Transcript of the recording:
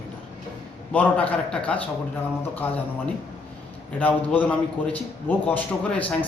বড় টাকার একটা কাজ, 6 কোটি টাকার মতো কাজ আনুমানিক। এটা উদ্বোধন আমি করেছি বহু কষ্ট করে।